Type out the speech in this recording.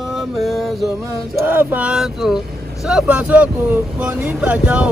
Mẹ́sọ̀mẹ́ sọ́fà tó sọ́fà sọ́kò kò ní bàjẹ́ o.